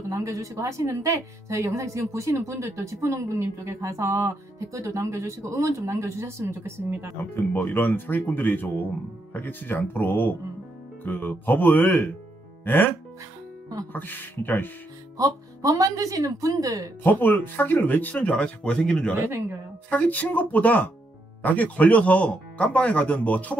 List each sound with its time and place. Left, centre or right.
0.1 s a woman's voice: right
7.3 s speech: left
13.9 s speech: left
15.1 s a woman's voice: right
17.0 s speech: left; by 19.1 s centre
19.1 s speech: right
19.9 s speech: left